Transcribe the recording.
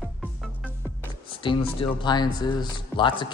Stainless steel appliances, lots of